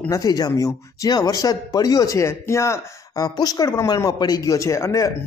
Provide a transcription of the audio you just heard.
નથી જામ્યું. જ્યાં વરસાદ પડ્યો છે ત્યાં પુષ્કળ પ્રમાણમાં પડી ગયો છે અને